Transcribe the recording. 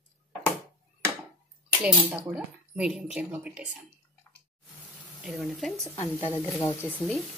Flame అంతా కూడా medium ఫ్లేమ్లో పెట్టేశాను. ఇదిగోండి ఫ్రెండ్స్, అంతా దగ్గరగా వచ్చేసింది.